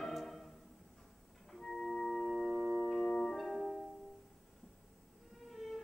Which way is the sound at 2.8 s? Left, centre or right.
Centre.